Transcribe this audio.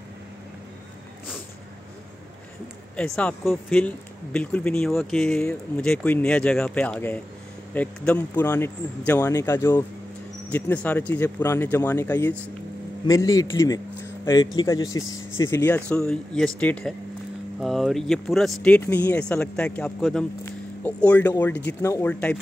ऐसा आपको फील बिल्कुल भी नहीं होगा कि मुझे कोई नया जगह पे आ गए। एकदम पुराने ज़माने का जो जितने सारे चीज़ें पुराने ज़माने का, ये मेनली इटली में, इटली का जो सिसिलिया ये स्टेट है, और ये पूरा स्टेट में ही ऐसा लगता है कि आपको एकदम ओल्ड ओल्ड जितना ओल्ड टाइप।